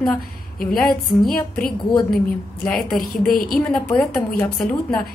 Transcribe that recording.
Являются непригодными для этой орхидеи. Именно поэтому я абсолютно